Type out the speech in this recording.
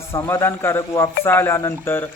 समाधानकारक वापसा आल्यानंतर.